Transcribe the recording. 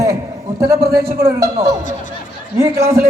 ഉത്തർപ്രദേശിൽ കൂടെ ഒഴുകുന്നു. ഈ ക്ലാസ്സിലെ.